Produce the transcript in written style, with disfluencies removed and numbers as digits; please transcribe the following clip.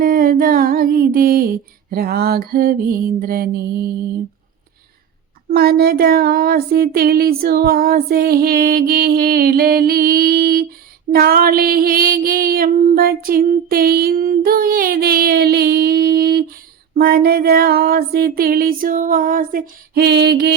ನನ್ನದಾಗಿದೆ ರಾಘವೇಂದ್ರನೇ. ಮನದ ಆಸೆ ತಿಳಿಸುವಾಸೆ ಹೇಗೆ ಹೇಳಲಿ, ನಾಳೆ ಹೇಗೆ ಎಂಬ ಚಿಂತೆ ಇಂದು ಎದೆಯಲಿ. ಮನದ ಆಸೆ ತಿಳಿಸುವಾಸೆ ಹೇಗೆ.